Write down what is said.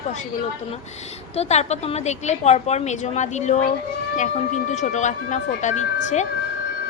Possible হতো না। তো তারপর তোমরা দেখলে পরপর মেজমা দিল, এখন কিন্তু ছোটো কাকিমা ফোঁটা দিচ্ছে।